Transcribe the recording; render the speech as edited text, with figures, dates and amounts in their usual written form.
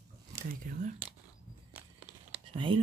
Kijk hoor. Zo'n hele